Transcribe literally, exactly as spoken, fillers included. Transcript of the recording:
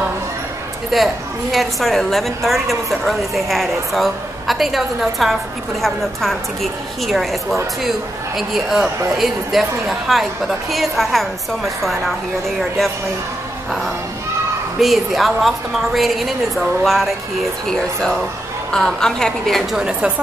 Is that we had to start at eleven thirty. That was the earliest they had it. So I think that was enough time for people to have enough time to get here as well too and get up. But it is definitely a hike. But the kids are having so much fun out here. They are definitely um, busy. I lost them already, and it is a lot of kids here. So um, I'm happy they're enjoying themselves.